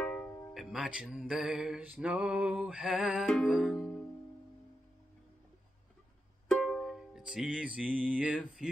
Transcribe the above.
Imagine there's no heaven. It's easy if you.